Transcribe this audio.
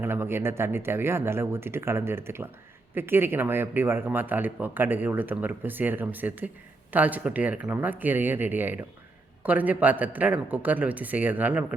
நமக்கு என்ன தண்ணி தேவையோ அந்த அளவு ஊற்றிட்டு கலந்து எடுத்துக்கலாம். இப்போ கீரைக்கு நம்ம எப்படி வழக்கமாக தாளிப்போம், கடுகு, உளுத்தம்பருப்பு, சீரகம் சேர்த்து தாளித்து கொட்டி இறக்கணும்னா கீரையும் ரெடி ஆகிடும். குறைஞ்ச பாத்திரத்தில் நம்ம குக்கரில் வச்சு செய்கிறதுனால நமக்கு.